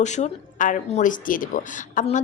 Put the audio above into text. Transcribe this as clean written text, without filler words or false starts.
রসুন আর মরিচ দিয়ে দেবো। আপনাদের।